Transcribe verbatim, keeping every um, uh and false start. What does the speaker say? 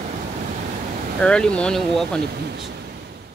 Early morning walk on the beach.